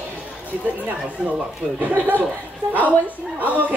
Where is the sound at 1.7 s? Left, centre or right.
Right.